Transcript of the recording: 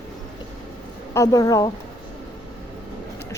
Обожаю.